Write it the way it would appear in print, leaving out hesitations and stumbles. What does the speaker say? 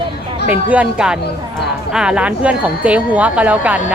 เป็นเพื่อนกัน ร้านเพื่อนของเจ๊หัวก็แล้วกันนะ